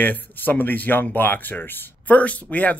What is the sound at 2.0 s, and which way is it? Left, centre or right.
Speech, left.